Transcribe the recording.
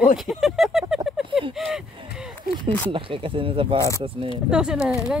Laki kasi ng sapatos nito. Ito sila.